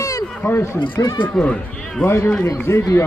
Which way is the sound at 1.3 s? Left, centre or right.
Centre.